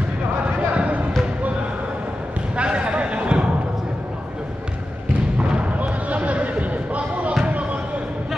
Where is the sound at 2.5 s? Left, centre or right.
Right.